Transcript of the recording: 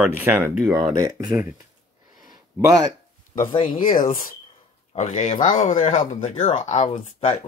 Hard to kind of do all that. But the thing is, okay, if I'm over there helping the girl, I was like,